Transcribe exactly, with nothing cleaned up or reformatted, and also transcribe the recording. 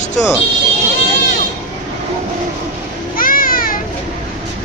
এসছো?